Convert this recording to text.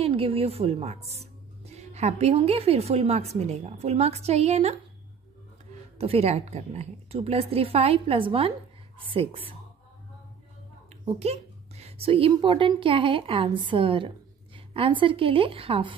And give you full marks. Happy होंगे, फिर full marks मिलेगा। फुल मार्क्स चाहिए ना, तो फिर ऐड करना है। 2 + 3 5 + 1 6। Okay, so important क्या है? आंसर। आंसर के लिए हाफ।